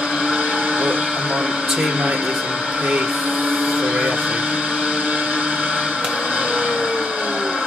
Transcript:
But I'm on teammate is in P3, I think.